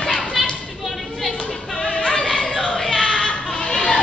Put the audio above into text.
Testimony testify. Hallelujah.